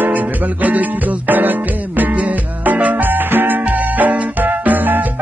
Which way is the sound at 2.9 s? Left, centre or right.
Right.